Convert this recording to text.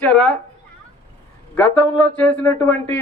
గతంలో చేసినటువంటి.